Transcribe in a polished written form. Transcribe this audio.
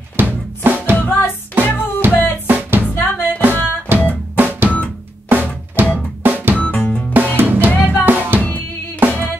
Co to vlastně vůbec znamená? I nevadí mě.